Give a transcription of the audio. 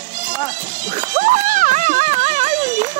Ai, ai, ai, ai.